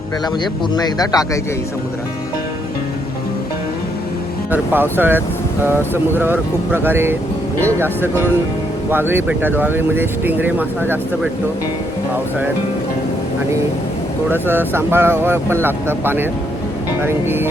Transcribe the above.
आपल्याला म्हणजे पूर्ण एकदा टाकायची आहे ही समुद्रात. तर पावसाळ्यात समुद्रावर खूप प्रकारे म्हणजे जास्त करून वाघळी भेटतात. वाघळी म्हणजे स्टिंगरे मासा जास्त भेटतो पावसाळ्यात आणि थोडंसं सांभाळावं पण लागतं पाण्यात, कारण की.